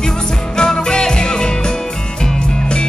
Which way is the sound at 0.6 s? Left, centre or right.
Centre.